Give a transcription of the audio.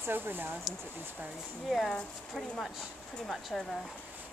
It's over now, isn't it, the asparagus season? Yeah, pretty much over.